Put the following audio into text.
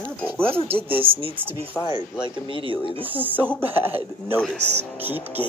Whoever did this needs to be fired, like immediately. This is so bad. Notice, keep gay.